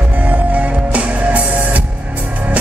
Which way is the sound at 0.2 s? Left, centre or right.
Right.